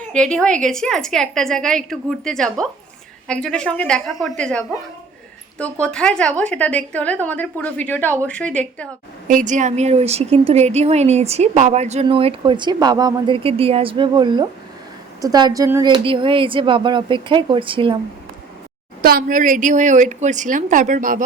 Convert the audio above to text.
Ready হয়ে গেছি। আজকে একটা জায়গায় একটু ঘুরতে যাব, একজনের সঙ্গে দেখা করতে যাব। তো কোথায় যাব সেটা দেখতে হলে তোমাদের পুরো ভিডিওটা অবশ্যই দেখতে হবে। এই যে আমি আর ঐশী কিন্তু রেডি হয়ে নিয়েছি, বাবার জন্য ওয়েট করছি। বাবা আমাদেরকে দিয়ে আসবে বলল, তো তার জন্য রেডি হয়ে এই যে বাবার অপেক্ষায় করছিলাম। তো আমরা রেডি হয়ে ওয়েট করছিলাম, তারপর বাবা।